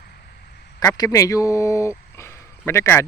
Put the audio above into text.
ครับคลิปนี้อยู่ บรรยากาศ